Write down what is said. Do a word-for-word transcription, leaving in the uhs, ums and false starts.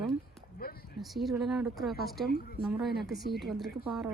சீட்டுகளெல்லாம் எடுக்கிற கஷ்டம். நம்ம எனக்கு சீட் வந்திருக்கு பாரு.